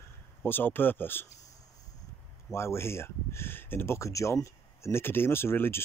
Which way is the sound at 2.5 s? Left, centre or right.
Left.